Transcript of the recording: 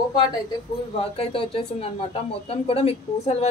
Part అయితే full work అయితే వచ్చేస్తుంది అనమాట. మొత్తం కూడా మీకు పూసల.